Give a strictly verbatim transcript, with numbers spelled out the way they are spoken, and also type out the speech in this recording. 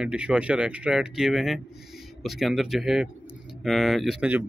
Dish washer extra add किए हुए हैं। उसके अंदर जो है इसमें जो।